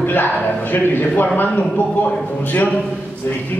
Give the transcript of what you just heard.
Clara, ¿no es cierto? Y se fue armando un poco en función de distintos.